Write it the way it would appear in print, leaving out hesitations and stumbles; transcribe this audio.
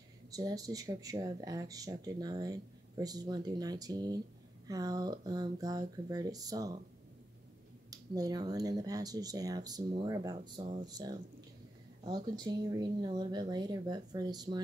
So that's the scripture of Acts chapter 9, verses 1 through 19, how God converted Saul. Later on in the passage, they have some more about Saul, so I'll continue reading a little bit later, but for this morning,